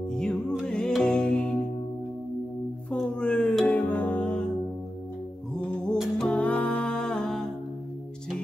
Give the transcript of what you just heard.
You reign forever, Almighty.